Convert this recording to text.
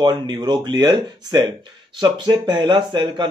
Called neuroglial cell. सबसे पहला cell का